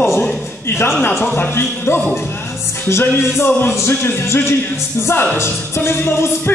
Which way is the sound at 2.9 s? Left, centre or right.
Left.